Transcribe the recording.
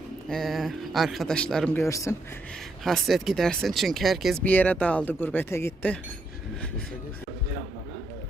Arkadaşlarım görsün. Hasret gidersin. Çünkü herkes bir yere dağıldı, gurbete gitti.